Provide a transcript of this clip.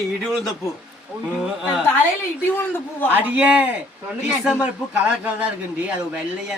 இடி விழுந்த பூ. தலையில இடி விழுந்த பூவா? அடியே, டிசம்பர் பூ கலர் கலரா இருக்குண்டி, அது வெள்ளையா.